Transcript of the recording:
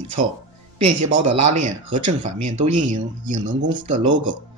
凑，便携包的拉链和正反面都印有影能公司的 logo。